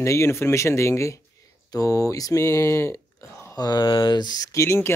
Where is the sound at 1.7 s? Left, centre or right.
Left.